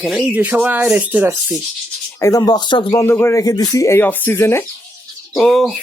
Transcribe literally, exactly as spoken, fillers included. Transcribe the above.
এই যে সবাই রেস্টে রাখছি, একদম বক্স টক্স বন্ধ করে রেখে দিছি এই অফ সিজনে। তো।